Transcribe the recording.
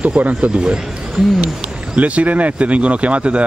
42. Le sirenette vengono chiamate da